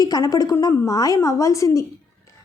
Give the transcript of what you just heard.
కనపడకుండా మాయం అవ్వాల్సింది.